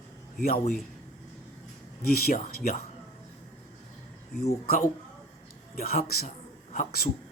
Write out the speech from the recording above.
Yawi Jisya Ya Yu Kauk Ya Haksa Haksu.